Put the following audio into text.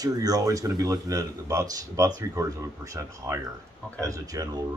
You're always going to be looking at about 0.75% higher as a general.